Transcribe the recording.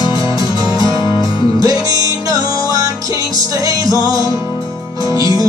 Baby, you know I can't stay long. You